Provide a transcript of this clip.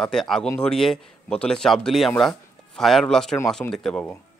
তাতে আগুন ধরিয়ে বোতলে চাপ দিলেই আমরা ফায়ার ব্লাস্টের মাশরুম দেখতে পাবো।